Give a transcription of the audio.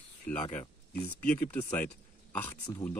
Flagge. Dieses Bier gibt es seit 1800.